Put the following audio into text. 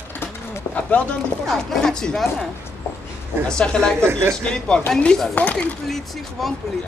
Ja, bel dan die fucking politie. Bellen. En zeg gelijk dat hij een skatepark En niet fucking politie, gewoon politie.